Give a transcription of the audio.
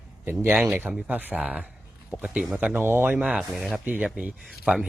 เห็นแย้งในคำพิพากษาปกติมันก็น้อยมากเลยนะครับ ที่จะมีความ